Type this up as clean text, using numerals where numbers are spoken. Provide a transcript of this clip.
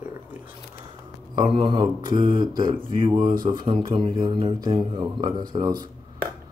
There it is. I don't know how good that view was of him coming out and everything. Like I said, I was